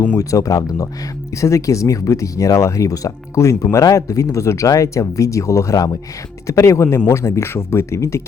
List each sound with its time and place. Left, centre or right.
0.2 s speech: left
6.5 s speech: left